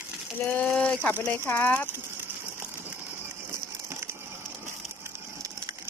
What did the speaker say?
ไปเลยขับไปเลยครับ